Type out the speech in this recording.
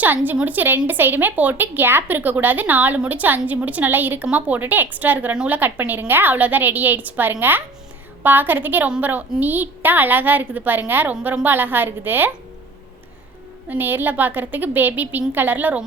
5 முடிச்சு ரெண்டு சைடுமே போட்டு கேப் இருக்கக்கூடாது. 4 முடிச்சு 5 முடிச்சு நல்லா இறுக்கமாக போட்டுட்டு எக்ஸ்ட்ரா இருக்கிற நூலை கட் பண்ணிடுங்க. அவ்வளோதான், ரெடி ஆகிடுச்சு பாருங்கள். பார்க்குறதுக்கே ரொம்ப நீட்டாக அழகாக இருக்குது பாருங்கள். ரொம்ப ரொம்ப அழகாக இருக்குது. நேரில் பார்க்குறதுக்கு பேபி பிங்க் கலரில் ரொம்ப.